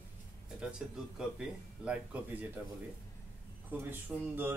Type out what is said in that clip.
এটা হচ্ছে দুধ copy, light copy যেটা বলি, খুবই সুন্দর।